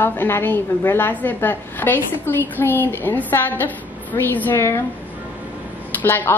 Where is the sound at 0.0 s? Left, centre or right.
Left.